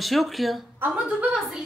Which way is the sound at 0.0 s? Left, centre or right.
Centre.